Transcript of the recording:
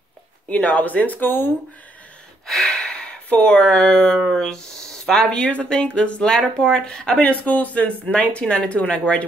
You know, I was in school for 5 years, I think, this latter part. I've been in school since 1992 when I graduated.